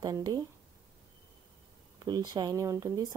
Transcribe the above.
అండి. Full shiny ఉంటుంది.